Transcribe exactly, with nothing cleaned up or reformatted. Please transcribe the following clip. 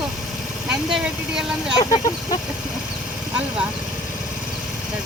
ನಂದೇ ವೇಟ್ ಹಿಡಿಯಲ್ಲ ಅಂದ್ರೆ ಯಾರ್ weight ಅಲ್ವಾ?